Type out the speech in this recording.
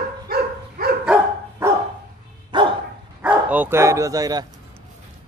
Ok, đưa dây đây.